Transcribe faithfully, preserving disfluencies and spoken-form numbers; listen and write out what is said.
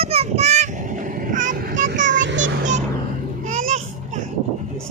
बघा, आमच्या गावात इथे रस्ता.